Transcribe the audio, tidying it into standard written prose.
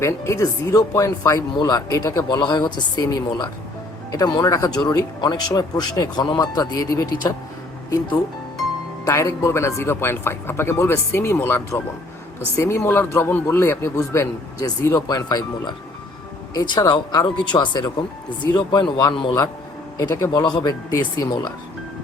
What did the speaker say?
এই যে 0.5 মোলার, এটাকে বলা হয় হচ্ছে সেমি মোলার। এটা মনে রাখা জরুরি। অনেক সময় প্রশ্নে ঘনমাত্রা দিয়ে দিবে টিচার, কিন্তু ডাইরেক্ট বলবে না 0.5, আপনাকে বলবে সেমি মোলার দ্রবণ। তো সেমি মোলার দ্রবণ বললেই আপনি বুঝবেন যে 0.5 মোলার। এছাড়াও আরও কিছু আছে এরকম, 0.1 মোলার, এটাকে বলা হবে ডেসিমোলার।